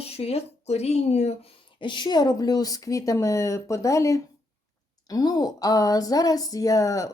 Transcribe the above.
Що я вкорінюю, що я роблю з квітами подалі. Ну, а зараз я